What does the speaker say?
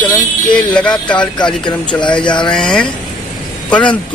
के लगातार कार्यक्रम चलाए जा रहे हैं, परंतु।